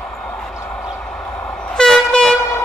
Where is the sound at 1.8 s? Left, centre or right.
Centre.